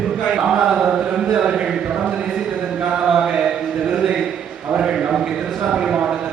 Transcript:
ராமநாதபுரத்திலிருந்து அவர்கள் தொடர்ந்து நேசித்ததன் காரணமாக இந்த விருதை அவர்கள் நமக்கு திருச்சிராப்பள்ளி மாவட்டத்தில்.